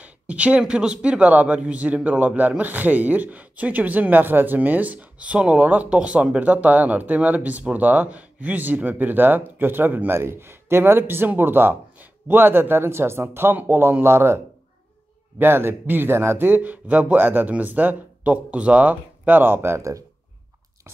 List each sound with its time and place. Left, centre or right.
0.0 s a man's voice: centre; by 20.0 s right